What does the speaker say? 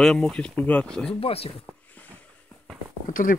Я мог испугаться? Зубастиков. Который.